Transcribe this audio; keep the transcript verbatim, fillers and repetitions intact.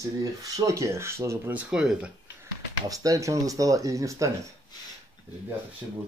Или в шоке, что же происходит? А встанет ли он за стола или не встанет? Ребята, все будет.